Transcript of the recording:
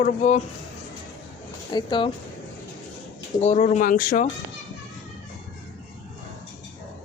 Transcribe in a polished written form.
করব এই তো গরুর মাংস।